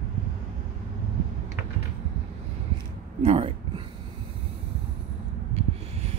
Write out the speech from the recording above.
All right.